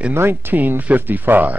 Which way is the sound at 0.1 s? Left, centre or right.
Right.